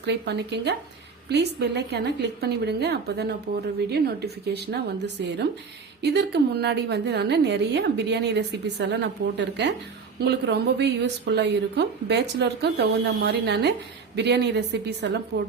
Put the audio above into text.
Subscribe பண்ணிக்கோங்க. Please bell ஐக்கானை click பண்ணி விடுங்க. அப்போதான் நான் போடுற வீடியோ நோட்டிஃபிகேஷனாக வந்து சேரும். இதற்கு முன்னாடி வந்து நான் நிறைய பிரியாணி ரெசிபிஸ் எல்லாம் நான் போட்டிருக்கேன். உங்களுக்கு ரொம்பவே யூஸ்ஃபுல்லாக இருக்கும். பேச்சுலருக்கும் தகுந்த மாதிரி நான் பிரியாணி ரெசிபிஸ் எல்லாம் போட்டு.